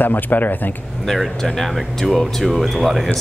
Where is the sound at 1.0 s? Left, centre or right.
Centre.